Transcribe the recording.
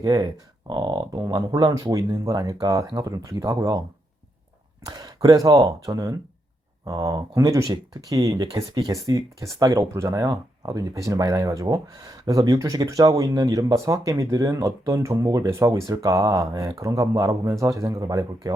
너무 많은 혼란을 주고 있는 건 아닐까 생각도 좀 들기도 하고요. 그래서 저는 국내 주식, 특히 이제 개스피, 개스닥이라고 부르잖아요. 하도 이제 배신을 많이 당해가지고. 그래서 미국 주식에 투자하고 있는 이른바 서학개미들은 어떤 종목을 매수하고 있을까? 예, 그런 거 한번 알아보면서 제 생각을 말해볼게요.